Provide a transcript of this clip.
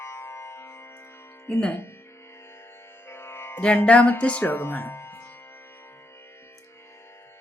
ഇന്ന് രണ്ടാമത്തെ ശ്ലോകമാണ്.